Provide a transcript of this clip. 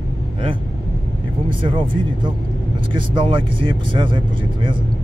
Né? E vamos encerrar o vídeo então. Não esqueça de dar um likezinho pro César aí, por gentileza.